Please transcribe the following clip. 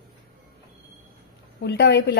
ఉల్టా వైపు.